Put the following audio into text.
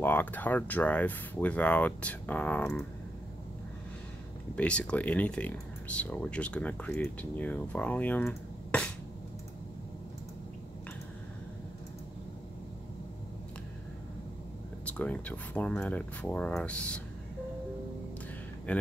Locked hard drive without basically anything. So we're just going to create a new volume. It's going to format it for us. And